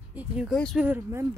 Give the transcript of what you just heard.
If you guys will remember.